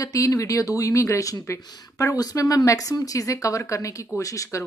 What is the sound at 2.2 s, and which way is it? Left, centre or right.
Speech, left.